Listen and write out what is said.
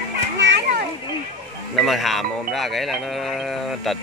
Nó mà há mồm ra cái là nó trật.